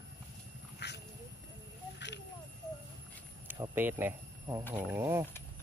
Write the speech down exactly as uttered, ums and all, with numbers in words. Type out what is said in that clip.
เขาเป็ดเนี่ยโอ้โห